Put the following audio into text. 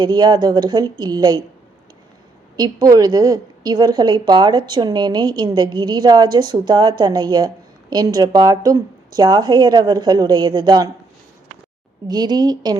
தெரியாதவர்கள் இல்லை. இப்பொழுது இவர்களை பாடச் சொன்னேனே, இந்த கிரிராஜ சுதாதனய என்ற பாட்டும் தியாகையரவர்களுடையதுதான். கிரி.